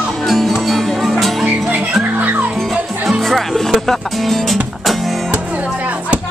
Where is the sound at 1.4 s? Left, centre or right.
Right.